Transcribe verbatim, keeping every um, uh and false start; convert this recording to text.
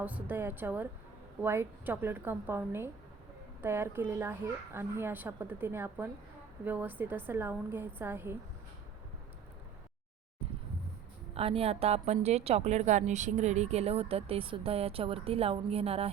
सुद्धा याच्यावर white chocolate कंपाऊंडने तयार केलेलं आहे आणि हे अशा पद्धतीने आपण व्यवस्थित असं लावून घ्यायचं आहे. आणि आता आपण जे chocolate garnishing ready केलं होतं ते सुद्धा याच्यावरती लावून घेणार आहे.